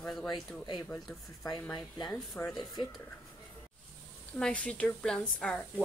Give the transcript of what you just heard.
Way to able to fulfill my plans for the future. My future plans are: